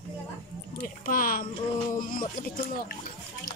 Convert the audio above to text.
Buhi pa, oh, lebih tulok.